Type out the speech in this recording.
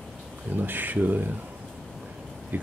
You're not sure. Yeah. You